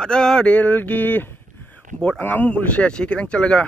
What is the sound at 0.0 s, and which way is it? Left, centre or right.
Speech, centre.